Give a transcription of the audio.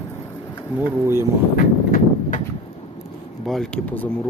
Муруємо. Бальки позамуровані.